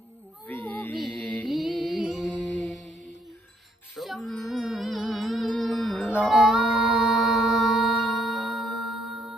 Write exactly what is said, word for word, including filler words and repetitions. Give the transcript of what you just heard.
Vì sông lo.